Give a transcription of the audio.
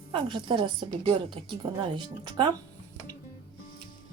Także teraz sobie biorę takiego naleśniczka.